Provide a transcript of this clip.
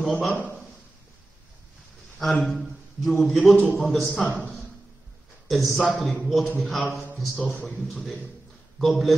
Number, and you will be able to understand exactly what we have in store for you today. God bless.